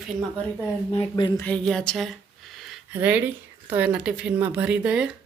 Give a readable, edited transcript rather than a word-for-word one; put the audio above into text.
ટિફિનમાં ભરી દઈએ. મેઘબેન થઈ ગયા છે રેડી, તો એના ટિફિનમાં ભરી દઈએ.